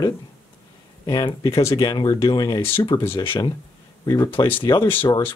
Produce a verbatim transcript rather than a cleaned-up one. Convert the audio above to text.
And because again we're doing a superposition, we replace the other source.